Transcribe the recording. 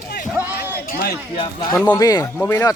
ไม่เสียบ มันบ่มีแนว